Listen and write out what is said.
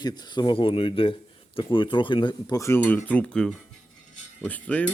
Хід самогону йде такою трохи похилою трубкою ось цією.